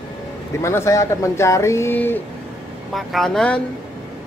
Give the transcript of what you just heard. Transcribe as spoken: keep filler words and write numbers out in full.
Di mana saya akan mencari makanan.